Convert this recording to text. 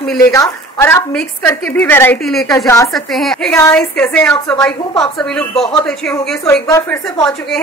मिलेगा और आप मिक्स करके भी वैरायटी लेकर जा सकते हैं। हे गाइस, कैसे हैं आप सब? I hope आप सभी लोग बहुत अच्छे होंगे। सो एक बार फिर से पहुंच चुके हैं।